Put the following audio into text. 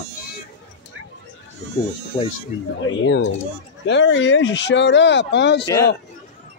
The coolest place in the world. There he is. You showed up, huh? So, Yeah.